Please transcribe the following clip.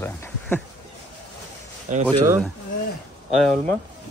안녕하세요. 아, 얼마?